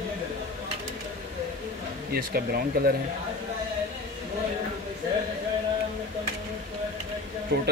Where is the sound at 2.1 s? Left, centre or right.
Right.